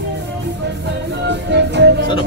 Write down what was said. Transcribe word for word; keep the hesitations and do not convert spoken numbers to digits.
Is that a